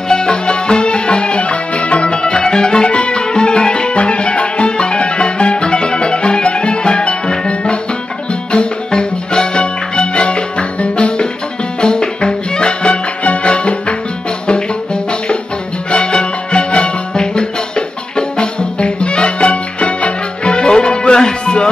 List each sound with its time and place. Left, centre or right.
0.1 s music: left
2.4 s music: left
3.9 s music: left
12.8 s music: left
15.9 s music: left